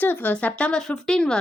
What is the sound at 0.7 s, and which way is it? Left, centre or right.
Speech, centre.